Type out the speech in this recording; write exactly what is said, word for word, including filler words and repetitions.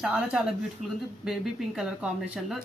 చాలా చాలా బ్యూటిఫుల్గా ఉంది. Baby pink colour కాంబినేషన్లో.